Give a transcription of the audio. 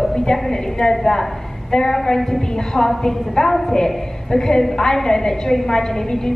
We definitely know that there are going to be hard things about it, because I know that during my journey, we do.